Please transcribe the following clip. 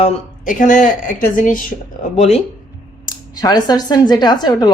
এখানে একটা জিনিস বলি, 4.5 সেন্ট যেটা আছে ওটা।